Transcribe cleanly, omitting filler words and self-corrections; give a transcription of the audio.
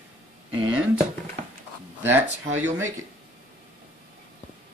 And that's how you'll make it.